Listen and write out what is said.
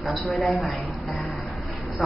เราช่วยได้ไหมได้